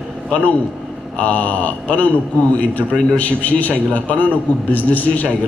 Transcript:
Panongu no ku entrepreneurship shini shiani kela, panongu no ku business shini shiani kela.